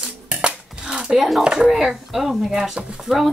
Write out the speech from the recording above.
We got an ultra rare. Oh my gosh, I've been throwing